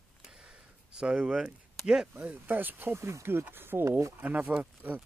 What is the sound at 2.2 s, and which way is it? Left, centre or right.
Speech, right.